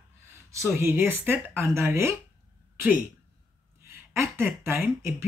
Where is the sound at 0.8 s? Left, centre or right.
Right.